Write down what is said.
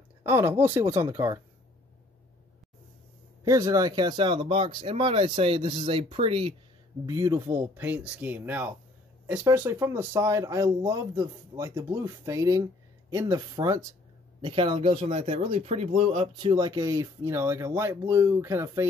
I don't know. We'll see what's on the car. Here's the diecast out of the box, and might I say this is a pretty beautiful paint scheme. Now, especially from the side, I love the blue fading in the front. It kind of goes from like that really pretty blue up to like a, you know, like a light blue kind of fade.